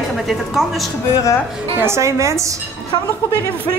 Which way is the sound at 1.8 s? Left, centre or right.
Right.